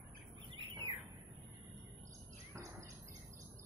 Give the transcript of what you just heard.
(no speech)